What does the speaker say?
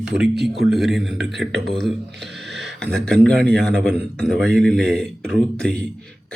பொறுக்கிக் கொள்ளுகிறேன் என்று கேட்டபோது அந்த கண்காணியானவன் அந்த வயலிலே ரூத்தை.